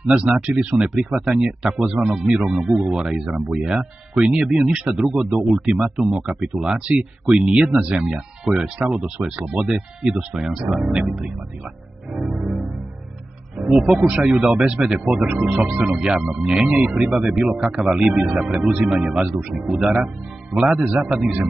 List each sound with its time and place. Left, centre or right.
0.7 s speech: centre
7.2 s speech: centre
12.2 s music: centre
13.6 s a man's voice: centre
15.2 s speech: right
16.5 s speech: centre